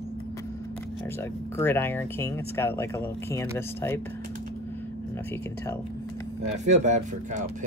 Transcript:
There's a Gridiron King. It's got like a little canvas type. I don't know if you can tell. I feel bad for Kyle Pitts.